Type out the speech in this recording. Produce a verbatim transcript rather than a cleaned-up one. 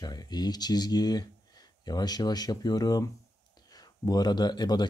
Eğik çizgi. Yavaş yavaş yapıyorum. Bu arada E B A'da.